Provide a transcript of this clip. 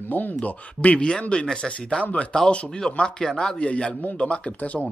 Mundo, viviendo y necesitando a Estados Unidos más que a nadie y al mundo más que ustedes son.